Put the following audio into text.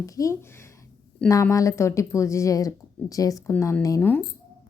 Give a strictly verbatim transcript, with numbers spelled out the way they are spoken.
నామాలతోటి పూజ చేసుకున్నాను నేను.